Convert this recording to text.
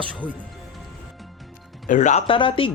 হইনি। রাতারাতি।